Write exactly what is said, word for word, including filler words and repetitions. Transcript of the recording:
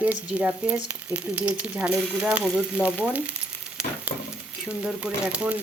Paste, জিরা paste, একটু দিয়েছি ঝালের গুঁড়া, হলুদ, লবণ। সুন্দর করে এখন।